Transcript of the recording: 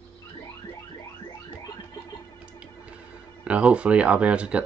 Now hopefully I'll be able to get